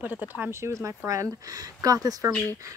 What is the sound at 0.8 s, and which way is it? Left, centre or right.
Speech, right.